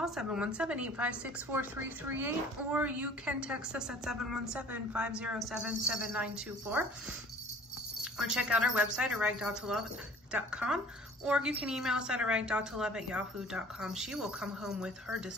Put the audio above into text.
717-856-4338, or you can text us at 717-507-7924, or check out our website, aragdolltolove.com, or you can email us at aragdolltolove@yahoo.com. She will come home with her